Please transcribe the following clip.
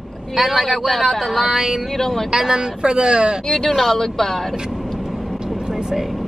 And like I went out the line. You don't look bad. And then for the... You do not look bad. What can I say?